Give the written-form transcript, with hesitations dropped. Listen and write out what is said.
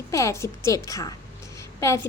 87 ค่ะ